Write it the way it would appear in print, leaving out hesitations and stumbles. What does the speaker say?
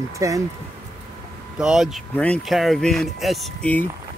10 Dodge Grand Caravan SE.